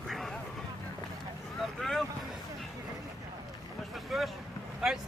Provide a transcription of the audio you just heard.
Come through. Push, push, push. All right.